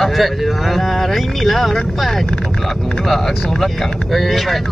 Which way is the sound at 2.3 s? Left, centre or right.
Centre.